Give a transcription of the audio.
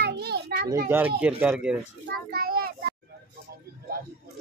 Ini gargir, gargir.